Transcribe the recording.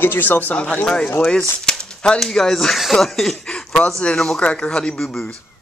Get yourself some honey. All right, boys. How do you guys like Frosted Animal Cracker Honey Boo Boos?